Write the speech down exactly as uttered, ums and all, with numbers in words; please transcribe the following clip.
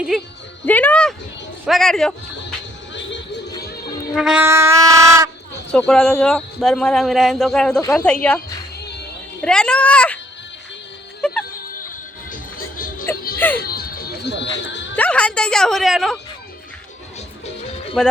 જી જીનો વગાડજો. છોકરો તો જો દરમાં રમી રહ્યા, દોકાન દોકાન થઈ ગયો. રેનુ, ચાલ હાલ થઈ જાવ રેનુ. બધા.